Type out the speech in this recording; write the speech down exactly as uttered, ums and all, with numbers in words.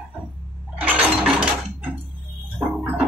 (no speech)